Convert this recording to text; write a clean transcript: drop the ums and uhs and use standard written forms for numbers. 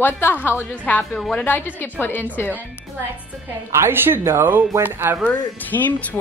What the hell just happened? What did I just get put into? Relax, it's okay. I should know whenever Team